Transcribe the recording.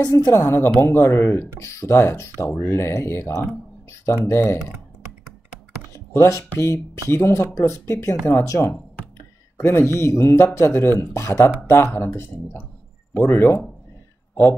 Present라는 단어가 뭔가를 주다야, 주다. 원래 얘가 주다인데 보다시피 be동사 플러스 pp 형태 나왔죠? 그러면 이 응답자들은 받았다 라는 뜻이 됩니다. 뭐를요? A